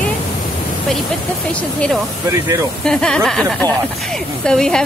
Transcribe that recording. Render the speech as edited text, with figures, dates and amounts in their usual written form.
But he bit the fish's head off. Bit his head off. Ripped it apart. So we have.